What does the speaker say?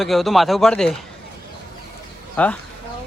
કેવું તું માથે ઉપાડ દે. હા.